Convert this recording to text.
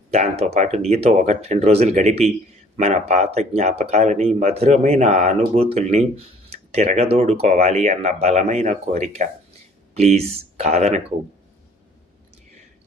దాంతోపాటు నీతో 1-2 రోజులు గడిపి మన పాత జ్ఞాపకాలని, మధురమైన అనుభూతుల్ని తిరగదోడుకోవాలి అన్న బలమైన కోరిక. ప్లీజ్ కాదనకు.